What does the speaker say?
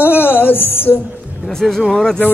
Ina-as i ljumhur.